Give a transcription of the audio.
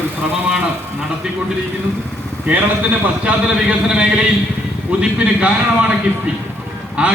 ശ്രമമാണ് നടത്തിക്കൊണ്ടിരിക്കുന്നത്. കേരളത്തിന്റെ പശ്ചാത്തല വികസന മേഖലയിൽ കുതിപ്പിന് കാരണമാണ് കിഫ്ബി. ആ.